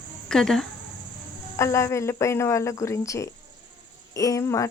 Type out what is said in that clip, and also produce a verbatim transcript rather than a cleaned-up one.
కదా? అలా వెళ్ళిపోయిన వాళ్ళ గురించి ఏం.